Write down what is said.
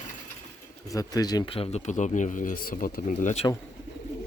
Za tydzień prawdopodobnie w sobotę będę leciał.